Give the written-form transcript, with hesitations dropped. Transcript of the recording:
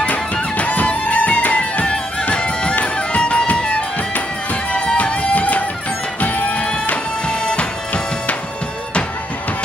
(no speech)